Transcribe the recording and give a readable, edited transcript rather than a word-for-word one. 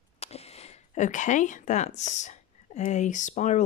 Okay, that's a spiral.